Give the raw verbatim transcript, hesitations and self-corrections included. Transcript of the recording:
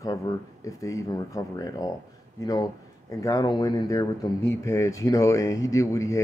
Recover, if they even recover at all. You know, Ngannou went in there with them knee pads, you know, and he did what he had.